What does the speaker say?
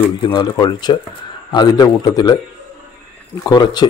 കുഴയ്ക്കുന്ന പോലെ കുഴച്ച് അതിന്റെ കൂട്ടത്തിൽ കുറച്ച്.